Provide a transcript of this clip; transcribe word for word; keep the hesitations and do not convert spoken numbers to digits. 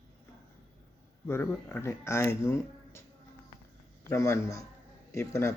બરાબર? અને આ એનું પ્રમાણમાં એ પણ.